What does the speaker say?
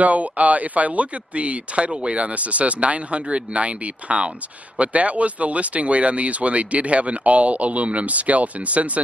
So if I look at the title weight on this, it says 990 pounds. But that was the listing weight on these when they did have an all aluminum skeleton. Since then,